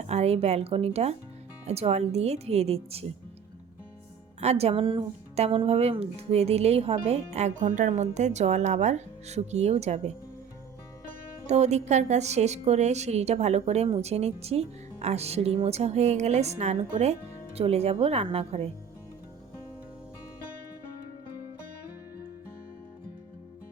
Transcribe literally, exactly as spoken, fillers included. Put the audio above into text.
আর এই ব্যালকনিটা জল দিয়ে ধুয়ে দিচ্ছি। আর যেমন তেমনভাবে ধুয়ে দিলেই হবে, এক ঘন্টার মধ্যে জল আবার শুকিয়েও যাবে। তো ওদিককার কাজ শেষ করে সিঁড়িটা ভালো করে মুছে নিচ্ছি। আর সিঁড়ি মোছা হয়ে গেলে স্নান করে চলে যাব রান্নাঘরে।